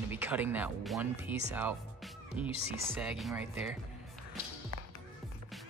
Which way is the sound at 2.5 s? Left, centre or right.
Right.